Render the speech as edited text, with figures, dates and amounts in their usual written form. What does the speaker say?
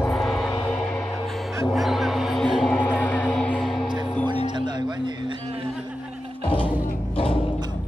Chén rượu thì chán đời quá nhỉ.